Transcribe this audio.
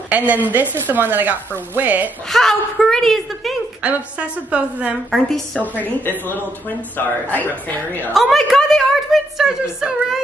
And then this is the one that I got for Whit. How pretty is the pink? I'm obsessed with both of them. Aren't these so pretty? It's little twin stars from Sanrio. Oh my god, they are twin stars. You're so right.